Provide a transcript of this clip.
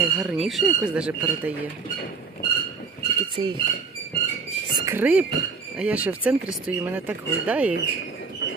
Гарніше якось даже передає. Тільки цей скрип, а я ще в центрі стою, мене так гойдає.